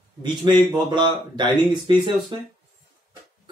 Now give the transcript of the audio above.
बीच में एक बहुत बड़ा डाइनिंग स्पेस है, उसमें।